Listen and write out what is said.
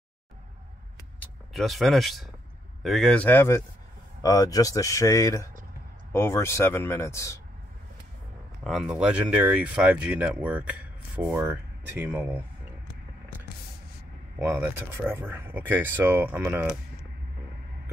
Just finished. There you guys have it. Just a shade over 7 minutes on the legendary 5G network for T-Mobile. Wow, that took forever. Okay, so I'm gonna